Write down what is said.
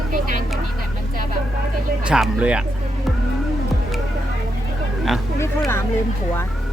ให้นานกว่านี้หน่อยมันจะแบบจะยิ่ง ฉ่ำเลยอ่ะ นี่ข้าวหลามลืมผัว